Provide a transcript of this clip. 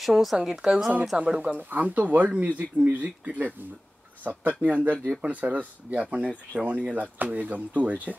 શું સંગીત, કયું સંગીત સાંભળવું ગમે? આમ તો વર્લ્ડ મ્યુઝિક એટલે સપ્તકની અંદર જે પણ સરસ જે આપણને શ્રવણીય લાગતું હોય એ ગમતું હોય છે.